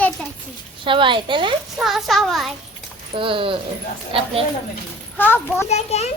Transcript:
সবাই, তাই না? সবাই। আপনি হ্যাঁ, দেখেন।